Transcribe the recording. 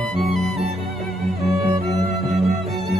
(no speech)